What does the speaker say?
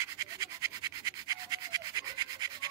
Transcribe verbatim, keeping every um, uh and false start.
(no speech)